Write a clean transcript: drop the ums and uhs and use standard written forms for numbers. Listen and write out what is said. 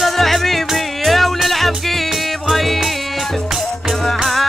صدر حبيبي ونلعب كي بغيت.